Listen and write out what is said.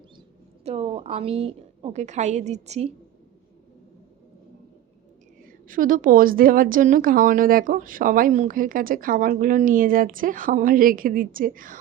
তো আমি ওকে খাইয়ে দিচ্ছি। শুধু পোজ দেওয়ার জন্য খাওয়ানো। দেখো সবাই মুখের কাছে খাবারগুলো নিয়ে যাচ্ছে, আবার রেখে দিচ্ছে।